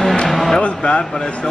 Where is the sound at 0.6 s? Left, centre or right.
Left.